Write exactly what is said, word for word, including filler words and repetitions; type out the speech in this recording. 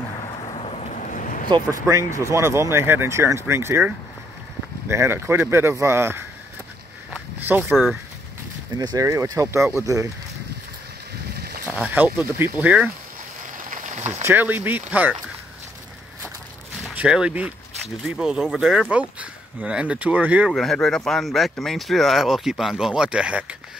Sulphur Springs was one of them they had in Sharon Springs here. They had a, quite a bit of uh, sulfur in this area, which helped out with the uh, health of the people here. This is Chalybeate Park. Chalybeate gazebo's over there, folks. We're gonna end the tour here. We're gonna head right up on back to Main Street. I will keep on going. What the heck?